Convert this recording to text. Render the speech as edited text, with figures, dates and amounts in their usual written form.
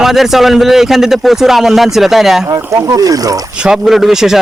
আমাদের চলন বিলে এখান থেকে প্রচুর আমন ধান ছিল, তাই না? সবগুলো ডুবে শেষ।